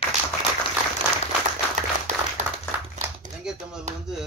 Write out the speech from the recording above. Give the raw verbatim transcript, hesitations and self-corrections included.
இலங்கை தமிழர்கள் வந்து.